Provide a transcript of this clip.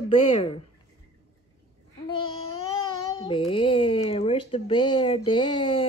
Bear. Bear. Bear. Where's the bear? There.